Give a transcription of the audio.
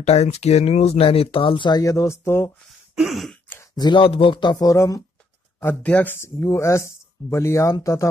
Times की news Nainital से आई है दोस्तों। जिला उपभोक्ता फोरम अध्यक्ष यूएस बलियान तथा